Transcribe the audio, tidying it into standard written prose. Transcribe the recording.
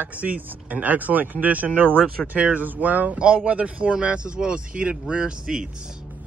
Back seats in excellent condition, no rips or tears as well. All weather floor mats as well as heated rear seats.